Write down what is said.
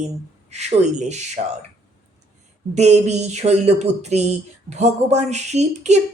শৈলেশ্বর। দেবী শৈলপুত্রী ভগবান শিবকে।